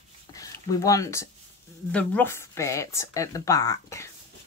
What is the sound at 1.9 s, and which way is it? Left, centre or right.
Speech, centre.